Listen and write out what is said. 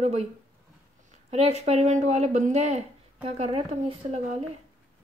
अरे भाई, अरे एक्सपेरिमेंट वाले बंदे क्या कर रहे हैं, तुम इससे लगा ले।